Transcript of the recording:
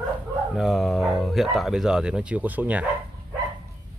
Hiện tại bây giờ thì nó chưa có số nhà.